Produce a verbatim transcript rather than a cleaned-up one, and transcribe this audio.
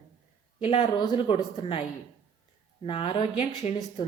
ఇలా రోజులు గడుస్తున్నాయి. నా ఆరోగ్యం క్షీణిస్తుంది.